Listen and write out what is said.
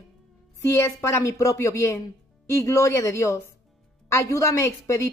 Si es para mi propio bien y gloria de Dios, ayúdame expeditamente.